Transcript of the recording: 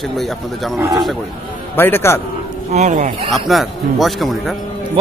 সেগুলোই আপনাদের জানানোর চেষ্টা করি। ভাই, এটা কার? আমার ভাই। আপনার বয়স কেমন এটা?